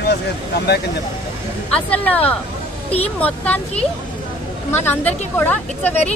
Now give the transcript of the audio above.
అసలు టీం మొత్తానికి మనందరికీ కూడా it's a very